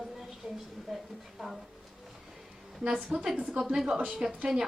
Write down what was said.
Szczęśliwe i trwałe. Na skutek zgodnego oświadczenia.